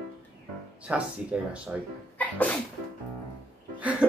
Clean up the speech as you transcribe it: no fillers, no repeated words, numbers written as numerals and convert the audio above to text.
測試嘅藥水。